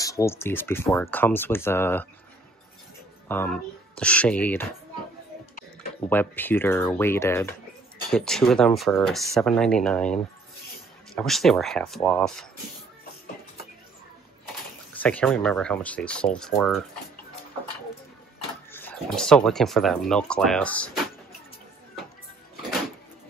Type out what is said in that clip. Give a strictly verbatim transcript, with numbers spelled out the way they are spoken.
Sold these before. It comes with a um, the shade web pewter weighted. Get two of them for seven ninety-nine. I wish they were half off. 'Cause I can't remember how much they sold for. I'm still looking for that milk glass.